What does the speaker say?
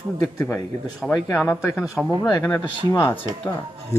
দেখতে পাই, কিন্তু সবাইকে আনা তো এখানে সম্ভব না, এখানে একটা সীমা আছে একটা।